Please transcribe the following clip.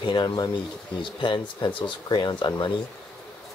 Paint on money, you can use pens, pencils, crayons on money.